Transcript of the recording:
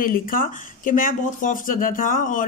लिखा कि मैं बहुत खौफजदा था और।